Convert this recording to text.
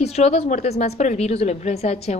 Registró dos muertes más por el virus de la influenza H1.